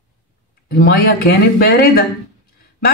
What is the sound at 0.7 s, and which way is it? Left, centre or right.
Speech, left.